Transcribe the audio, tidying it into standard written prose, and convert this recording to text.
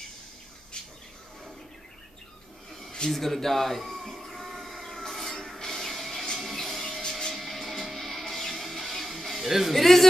He's gonna die. It is. It is.